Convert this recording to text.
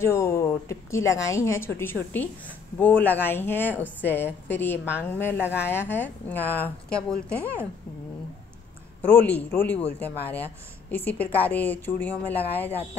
जो टिपकी लगाई है छोटी छोटी, वो लगाई हैं उससे। फिर ये मांग में लगाया है, क्या बोलते हैं, रोली, रोली बोलते हैं हमारे यहाँ। इसी प्रकार ये चूड़ियों में लगाया जाता।